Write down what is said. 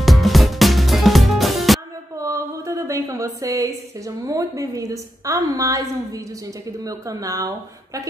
Olá, meu povo, tudo bem com vocês? Sejam muito bem-vindos a mais um vídeo, gente, aqui do meu canal. Pra quem